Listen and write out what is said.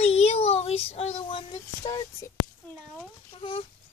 You always are the one that starts it. No. Uh-huh.